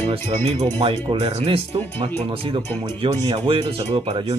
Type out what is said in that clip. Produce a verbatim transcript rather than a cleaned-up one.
Nuestro amigo Michael Ernesto, más conocido como Johnny Agüero, saludo para Johnny.